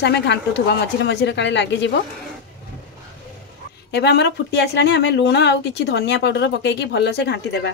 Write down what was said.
ଆମେ ଘାଣ୍ଟୁଥିବା, ମଝିରେ ମଝିରେ କାଳେ ଲାଗିଯିବ। ଏବେ ଆମର ଫୁଟି ଆସିଲାଣି। ଆମେ ଲୁଣ ଆଉ କିଛି ଧନିଆ ପାଉଡ଼ର ପକେଇକି ଭଲସେ ଘାଣ୍ଟି ଦେବା।